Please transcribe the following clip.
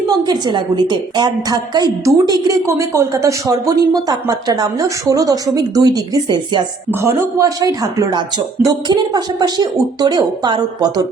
দক্ষিণবঙ্গের জেলাগুলিতে এক ধাক্কায় 2 ডিগ্রি কমে কলকাতার সর্বনিম্ন তাপমাত্রা নামল 16.2 ডিগ্রি সেলসিয়াস। ঘন কুয়াশায় ঢাকল রাজ্য। দক্ষিণের পাশাপাশি উত্তরেও পারদ পতন।